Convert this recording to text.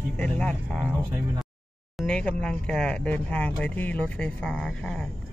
เส้นลาดพร้าว ต้องใช้เวลา ตอนนี้กำลังจะเดินทางไปที่รถไฟฟ้าค่ะ